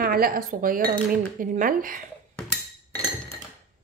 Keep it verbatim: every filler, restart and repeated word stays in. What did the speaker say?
معلقة صغيرة من الملح.